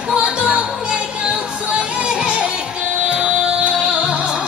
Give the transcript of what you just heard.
我讲会到做会到。